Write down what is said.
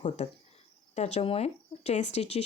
होतात. त्याच्यामुळे चेन स्टिचची.